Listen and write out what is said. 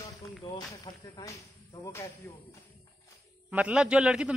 और तुम दो से खर्चे ताई तो वो कैसी होगी? मतलब जो लड़की तुम।